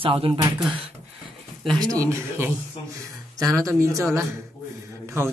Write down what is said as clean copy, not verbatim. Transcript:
Southern पार्टको last इन्ड यहीँ जान त मिल्छ होला ठाउँ।